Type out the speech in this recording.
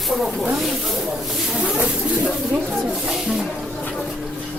Да.